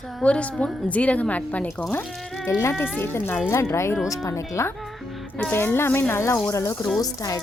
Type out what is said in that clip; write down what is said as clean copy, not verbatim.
ஒரு ஸ்பூன் ஜீரகம் ஆட் பண்ணிக்கோங்க. எல்லாத்தையும் சேர்த்து நல்லா ட்ரை ரோஸ்ட் பண்ணிக்கலாம். இப்போ எல்லாமே நல்லா ஓரளவுக்கு ரோஸ்ட் ஆகிடுச்சு.